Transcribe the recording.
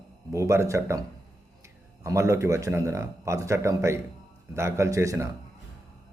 భూభారతి చట్టం అమల్లోకి వచ్చినందున పాత చట్టంపై దాఖలు చేసిన.